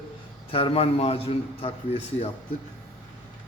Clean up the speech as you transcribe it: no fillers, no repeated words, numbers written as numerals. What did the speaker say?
Termal macun takviyesi yaptık.